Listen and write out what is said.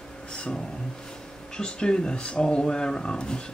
So just do this all the way around.